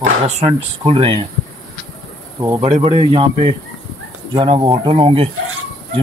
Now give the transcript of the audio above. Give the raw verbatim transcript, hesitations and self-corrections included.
और रेस्टोरेंट्स खुल रहे हैं। तो बड़े बड़े यहाँ पे जो है ना वो होटल होंगे।